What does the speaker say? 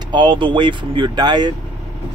All the way from your diet.